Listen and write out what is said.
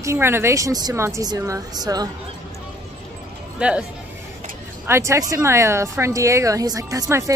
Making renovations to Montezuma, so that I texted my friend Diego and he's like, that's my favorite.